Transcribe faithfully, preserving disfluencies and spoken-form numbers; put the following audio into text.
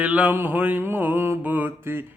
এলাম হৈমবতী।